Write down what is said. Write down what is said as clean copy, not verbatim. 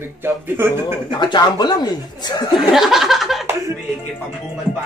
Champion. Oo, nakachamba lang eh. Peke pambungad pa.